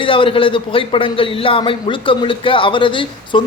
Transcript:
அவர்களது புகைப்படங்கள் இல்லாமல் முழுக்க முழுக்க அவரது சொந்த.